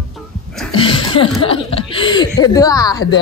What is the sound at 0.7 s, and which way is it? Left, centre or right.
Chuckle, centre.